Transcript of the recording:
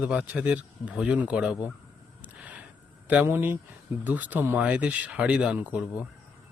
বাচ্চাদের ভোজন করাবো, তেমনই দুস্থ মায়েদের শাড়ি দান করব।